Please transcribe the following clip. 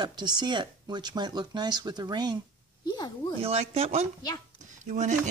Up to see it, which might look nice with the rain. Yeah, it would. You like that one? Yeah. You want to